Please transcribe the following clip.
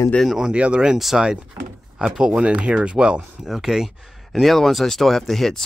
And then on the other end side, I put one in here as well, okay? And the other ones I still have to hit.